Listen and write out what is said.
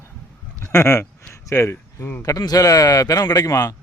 சரி, கட்டன் சேலை தினமும் கிடைக்குமா?